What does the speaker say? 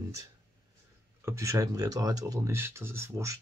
Und ob die Scheibenräder hat oder nicht, das ist wurscht.